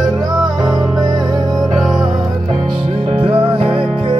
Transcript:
मेरा रिश्ता है।